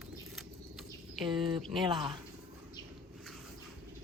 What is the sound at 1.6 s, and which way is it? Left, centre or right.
Speech, centre.